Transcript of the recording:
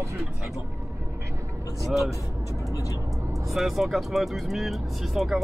Attends. Vas-y, top. Tu peux le dire. 592 640.